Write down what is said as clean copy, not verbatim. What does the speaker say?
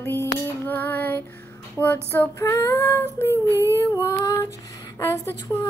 Light, what so proudly we watch as the